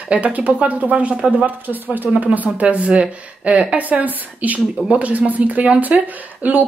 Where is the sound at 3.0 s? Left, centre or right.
Right.